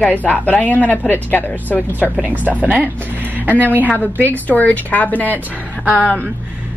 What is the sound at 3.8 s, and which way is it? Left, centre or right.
Speech, centre.